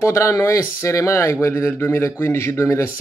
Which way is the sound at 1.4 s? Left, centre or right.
Left.